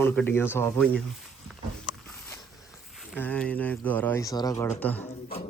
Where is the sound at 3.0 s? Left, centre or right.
Centre.